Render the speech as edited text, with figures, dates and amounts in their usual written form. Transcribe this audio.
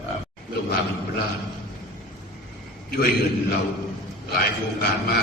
โรงพยาบาลยุพราช ช่วยเงินเราหลายโครงการมาก